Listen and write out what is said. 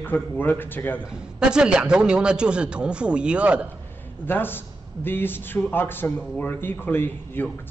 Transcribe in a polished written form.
Could work together. 那这两头牛呢，就是同负一轭的。 Thus, these two oxen were equally yoked.